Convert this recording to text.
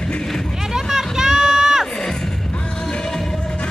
Dede Marcos.